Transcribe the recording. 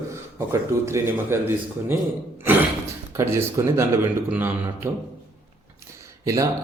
ఒక 2-3 నిమ్మకాయలు తీసుకొని కట్ చేసుకొని దాంట్లో పిండుకున్నాం అన్నట్టు. ఇలా.